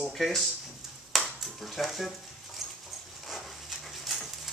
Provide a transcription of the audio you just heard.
Little case to protect it.